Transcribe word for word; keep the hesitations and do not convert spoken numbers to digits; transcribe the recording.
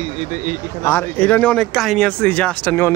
আর এটা নিয়ে অনেক কাহিনী আছে, এই জাহাজটা নিয়ে।